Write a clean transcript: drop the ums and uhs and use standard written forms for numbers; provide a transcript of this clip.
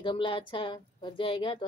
गमला अच्छा भर जाएगा तो।